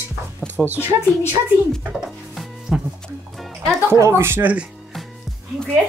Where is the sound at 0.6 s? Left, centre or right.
Right.